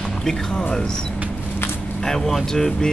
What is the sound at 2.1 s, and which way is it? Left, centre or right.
Speech, centre.